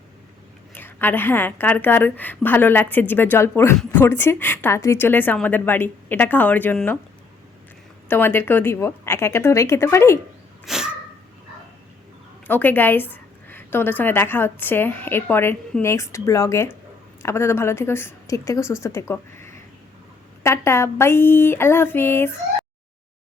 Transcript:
আর হ্যাঁ, কার কার ভালো লাগছে, জিভে জল পড়ছে, তাড়াতাড়ি চলে এসো আমাদের বাড়ি এটা খাওয়ার জন্য। তোমাদেরকেও দিব, একা একা ধরেই খেতে পারি। ওকে গাইস, তোমাদের সঙ্গে দেখা হচ্ছে এরপরের নেক্সট ব্লগে। আপাতত ভালো থেকো, ঠিক থেকো, সুস্থ থেকো। Tata, by, Allah Hafiz.